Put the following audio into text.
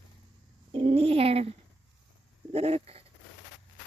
In there. Look.